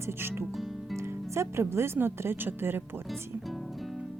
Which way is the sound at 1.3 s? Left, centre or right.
Right.